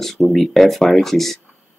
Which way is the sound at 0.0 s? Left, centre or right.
Centre.